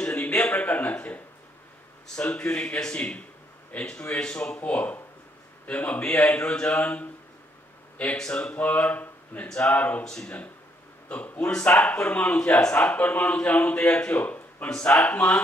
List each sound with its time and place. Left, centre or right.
0.0 s a sound: left
2.1 s speech: left
8.2 s speech: left
10.0 s speech: centre
11.1 s a man's voice: left
14.7 s speech: centre
15.0 s speech: left